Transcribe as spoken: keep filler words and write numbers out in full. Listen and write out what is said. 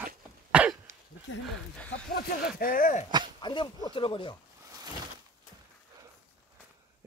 이렇게 하면 다 부러뜨려도 돼. 안 되면 부러뜨려 버려.